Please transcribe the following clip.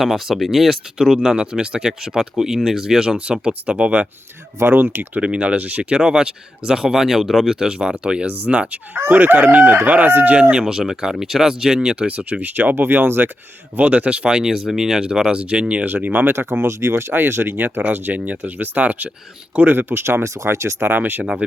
Sama w sobie nie jest trudna, natomiast tak jak w przypadku innych zwierząt są podstawowe warunki, którymi należy się kierować. Zachowania u drobiu też warto jest znać. Kury karmimy dwa razy dziennie, możemy karmić raz dziennie, to jest oczywiście obowiązek. Wodę też fajnie jest wymieniać dwa razy dziennie, jeżeli mamy taką możliwość, a jeżeli nie, to raz dziennie też wystarczy. Kury wypuszczamy, słuchajcie, staramy się na